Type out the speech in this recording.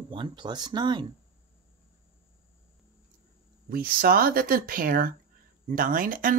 1 plus 9. We saw that the pair 9 and